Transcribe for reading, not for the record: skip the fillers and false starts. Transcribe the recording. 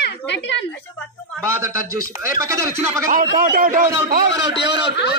బాధ టచ్ చేసి ఏ పక్క చిన్న పక్క. Out, out, out, out, out, ఎవరు అవుట్, ఎవరు అవుట్?